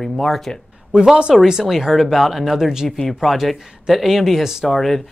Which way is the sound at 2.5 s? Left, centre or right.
Centre.